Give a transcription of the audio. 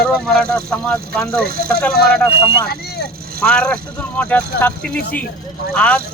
सर्व मराठा समाज बांधव, सकल मराठा समाज महाराष्ट्रातून मोठ्या ताकदीनिशी आज.